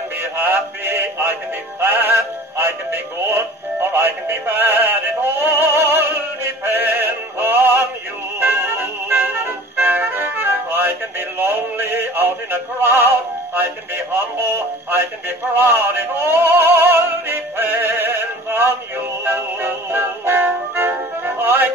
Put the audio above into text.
Be happy, I can be sad, I can be good, or I can be bad. It all depends on you. I can be lonely out in a crowd, I can be humble, I can be proud. It all depends on you. I